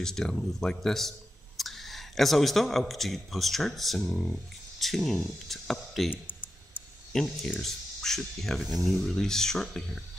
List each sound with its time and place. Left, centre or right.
0.0 s speech: centre
6.0 s a sound: left
7.1 s speech: centre